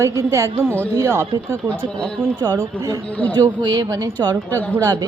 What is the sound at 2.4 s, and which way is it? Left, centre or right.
Speech, right.